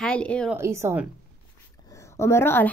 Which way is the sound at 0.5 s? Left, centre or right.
Centre.